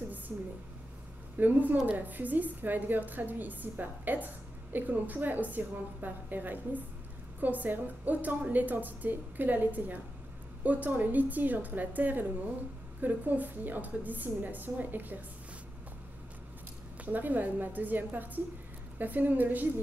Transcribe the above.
Dissimuler. Le mouvement de la physis, que Heidegger traduit ici par être, et que l'on pourrait aussi rendre par Ereignis, concerne autant l'étentité que l'aletheia, autant le litige entre la terre et le monde que le conflit entre dissimulation et éclaircissement. J'en arrive à ma deuxième partie, la phénoménologie de